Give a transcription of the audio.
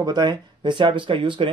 बताया है वैसे आप इसका यूज़ करें।